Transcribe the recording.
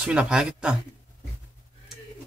아침이나 봐야겠다.